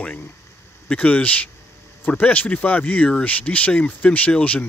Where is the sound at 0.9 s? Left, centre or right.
Left.